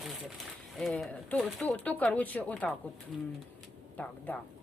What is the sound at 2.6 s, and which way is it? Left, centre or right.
Speech, left.